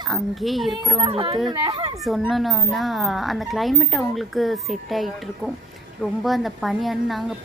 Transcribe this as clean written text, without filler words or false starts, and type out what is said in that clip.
அங்கேயே இருக்கிறவங்களுக்கு சொன்னோன்னா அந்த கிளைமேட் அவங்களுக்கு செட் ஆகிட்ருக்கும். ரொம்ப அந்த பனியான்னு நாங்கள்.